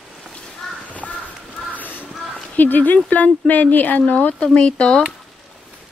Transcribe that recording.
He didn't plant many, ano, tomato.